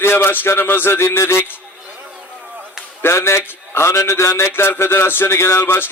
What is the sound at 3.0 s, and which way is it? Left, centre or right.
A man's voice, left.